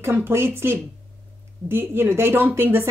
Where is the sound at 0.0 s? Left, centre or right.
Right.